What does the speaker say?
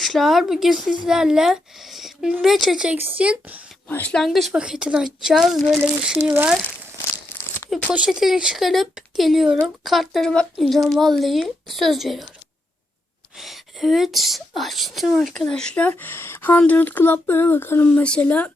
Arkadaşlar, bugün sizlerle Match Attax'in başlangıç paketini açacağız. Böyle bir şey var. Bir poşetini çıkarıp geliyorum. Kartlara bakmayacağım, vallahi söz veriyorum. Evet, açtım arkadaşlar. 100 Club'lara bakalım mesela.